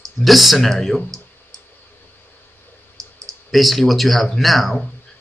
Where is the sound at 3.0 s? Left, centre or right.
Right.